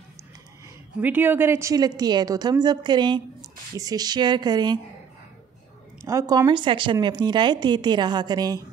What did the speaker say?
Video अगर अच्छी लगती है तो थम्स अप करें, इसे शेयर करें और कमेंट सेक्शन में अपनी राय देते रहा करें।